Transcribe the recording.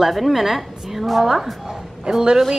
11 minutes, and voila. It literally